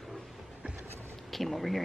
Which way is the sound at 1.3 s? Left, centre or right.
Centre.